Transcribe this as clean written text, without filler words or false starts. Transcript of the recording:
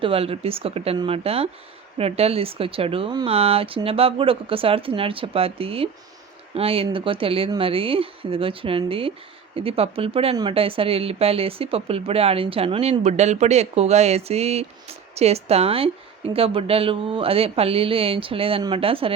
12 రూపీస్కి ఒకటి అనమాట. రొట్టెలు తీసుకొచ్చాడు. మా చిన్న బాబు కూడా ఒక్కొక్కసారి తిన్నాడు చపాతీ, ఎందుకో తెలియదు మరి. ఇదిగో చూడండి, ఇది పప్పుల పొడి అనమాట. ఈసారి ఎల్లిపాయలు వేసి పప్పుల పొడి ఆడించాను. నేను బుడ్డల పొడి ఎక్కువగా వేసి చేస్తా. ఇంకా బుడ్డలు అదే పల్లీలు వేయించలేదనమాట. సరే.